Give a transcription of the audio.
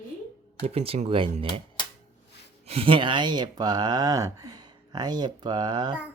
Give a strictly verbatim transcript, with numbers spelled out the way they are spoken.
예쁜 친구가 있네. 아이 예뻐. 아이 예뻐.